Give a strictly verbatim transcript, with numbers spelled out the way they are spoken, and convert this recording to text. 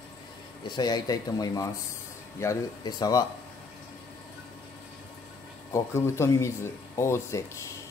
餌やりたいと思います。やる餌は極太ミミズ大関。